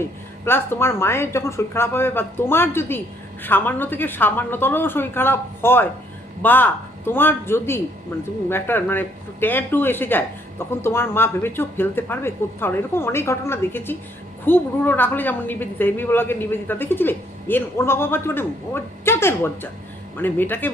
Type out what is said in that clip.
Plus তোমার মায়ের যখন শরীর খারাপ হবে বা তোমার যদি সামান্য থেকে সামান্যতর শরীর খারাপ হয় বা তোমার যদি মানে তুমি একটা মানে ট্যাটু এসে যায়, তখন তোমার মা ভেবেছো ফেলতে পারবে কোথাও? এরকম অনেক ঘটনা দেখেছি। খুব রূঢ় না হলে যেমন নিবেদিতা, এমনি ব্লগের নিবেদিতা দেখেছিলে, ওর বাবা মানে বজ্জাতের বজ্জাত, মানে মেয়েটাকে।